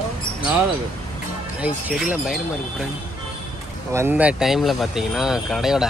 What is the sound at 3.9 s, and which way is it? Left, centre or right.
Speech, centre.